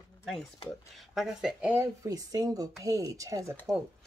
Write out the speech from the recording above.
Nice book. Like I said, every single page has a quote.